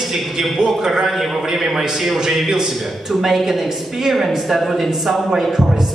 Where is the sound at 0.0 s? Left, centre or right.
Centre.